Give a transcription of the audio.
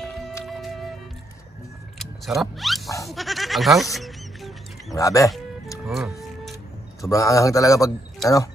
Sarap. Anghang. Grabe. Sobrang anghang talaga pag ano.